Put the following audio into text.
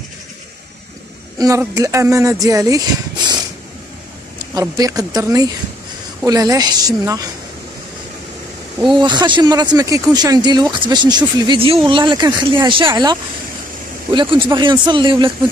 نرد الأمانة ديالي، ربي يقدرني ولا لا يحشمنا. وواخا شي مرات ما كيكونش عندي الوقت باش نشوف الفيديو، والله لا كنخليها شاعله، ولا كنت باغية نصلي ولا كنت.